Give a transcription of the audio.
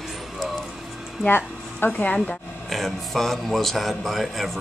Yep. Okay, I'm done. And fun was had by everyone.